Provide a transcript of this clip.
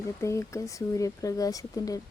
നേരത്തെയൊക്കെ സൂര്യപ്രകാശത്തിന്റെ.